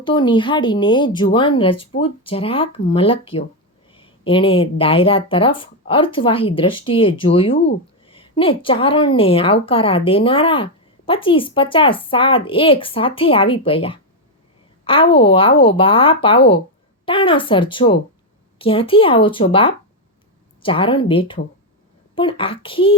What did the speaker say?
તો નિહાળીને જુવાન રજપૂત જરાક મલક્યો. એણે ડાયરા તરફ અર્થવાહી દ્રષ્ટિએ જોયું ને ચારણને આવકારા દેનારા 25-50 સાદ એક સાથે આવી પડ્યા. આવો આવો બાપ આવો, ટાણાસર છો, ક્યાંથી આવો છો બાપ? ચારણ બેઠો, પણ આખી